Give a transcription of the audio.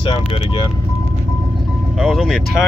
Sound good again. I was only a tiny